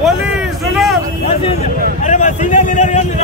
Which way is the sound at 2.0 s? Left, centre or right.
Left.